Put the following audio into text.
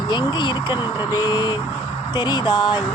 எங்கே இருக்குன்றது தெரியுதா?